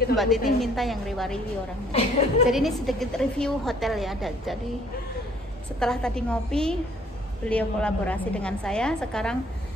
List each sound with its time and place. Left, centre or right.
0.1 s a woman's voice: centre
1.9 s a woman's voice: left
2.5 s a woman's voice: centre
5.8 s a woman's voice: centre